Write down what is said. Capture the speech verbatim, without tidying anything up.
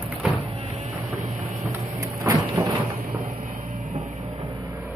(no speech)